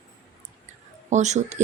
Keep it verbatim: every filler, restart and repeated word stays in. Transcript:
ওষুধ।